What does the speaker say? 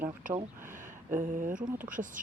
Sprawczą. Równo tu przestrzeni.